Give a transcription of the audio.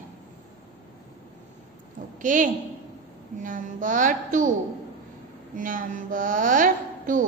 Okay, number 2. Number 2.